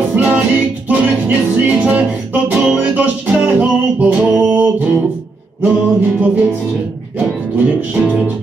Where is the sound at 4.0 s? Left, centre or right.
Right.